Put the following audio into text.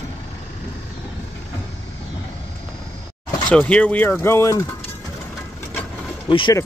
So here we are going. We should have